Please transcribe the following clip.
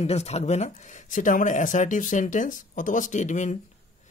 থাকবে না, সেটা আমরা অ্যাসার্টিভ সেন্টেন্স অথবা স্টেটমেন্ট।